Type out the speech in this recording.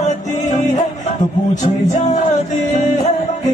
आती है तो पूछे जाती है।